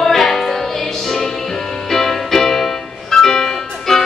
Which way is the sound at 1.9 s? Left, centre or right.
Centre.